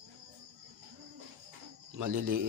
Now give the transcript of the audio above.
Maliliit.